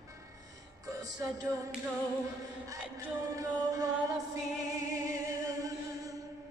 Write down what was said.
'Cause I don't know what I feel.